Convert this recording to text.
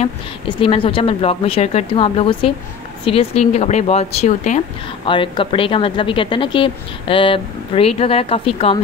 इसलिए मैंने सोचा मैं ब्लॉग में शेयर करती हूँ आप लोगों से। सीरियसली इनके कपड़े बहुत अच्छे होते हैं और कपड़े का मतलब ये कहते हैं ना कि रेट वगैरह काफ़ी कम।